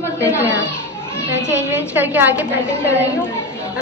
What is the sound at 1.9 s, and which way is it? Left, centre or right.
Speech, centre.